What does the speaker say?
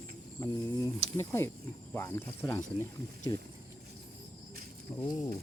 มันไม่ค่อยหวานครับฝรั่งส่วนนี้มันจืด โอ้